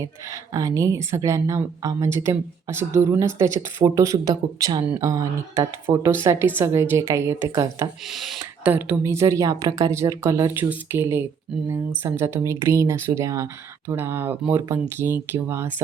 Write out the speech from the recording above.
आणि सगळ्यांना म्हणजे ते असं दुरूनच त्याच्यात फोटोसुद्धा खूप छान निघतात. फोटोजसाठी सगळे जे काही आहे ते करतात. तर तुम्ही जर या प्रकारे जर कलर चूज केले, समजा तुम्ही ग्रीन असू द्या, थोडा मोरपंखी किंवा असं.